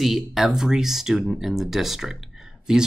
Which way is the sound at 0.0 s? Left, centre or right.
Centre.